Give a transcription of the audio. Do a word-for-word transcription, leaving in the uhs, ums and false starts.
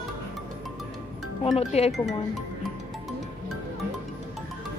Ano ti ay kuman?